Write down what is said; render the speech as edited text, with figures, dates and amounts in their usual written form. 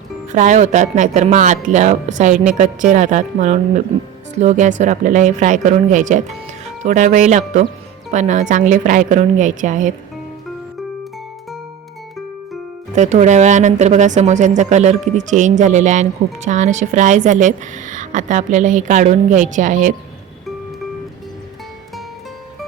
Fry होतात, नाहीतर मग आतल्या साईडने कच्चे राहतात. म्हणून स्लो गॅसवर आपल्याला हे फ्राय करून घ्यायचे आहेत. थोडा वेळ लागतो, पण चांगले फ्राय करून घ्यायचे आहेत. तर थोड्या वेळानंतर बघा, समोस्यांचा कलर किती चेंज झालेला आहे आणि खूप छान असे फ्राय झालेत. आता आपल्याला हे काढून घ्यायचे आहेत.